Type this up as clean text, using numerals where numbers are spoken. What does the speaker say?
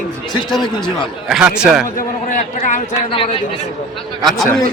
সিস্টেমে কিনছি মাল। আচ্ছা। মনে করো 1 টাকা আমি চাই না বাড়াই দিয়েছি। আচ্ছা।